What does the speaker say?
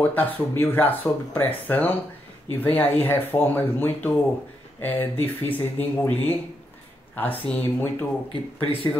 Assumiu já sob pressão e vem aí reformas muito difíceis de engolir, assim, muito que precisam.